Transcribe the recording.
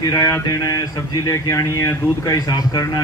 किराया देना है, सब्जी लेके आनी है, दूध का हिसाब करना।